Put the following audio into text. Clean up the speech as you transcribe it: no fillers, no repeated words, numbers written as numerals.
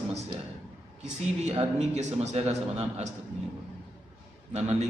समस्या है, किसी भी आदमी के समस्या का समाधान आज तक नहीं हुआ। ना नली।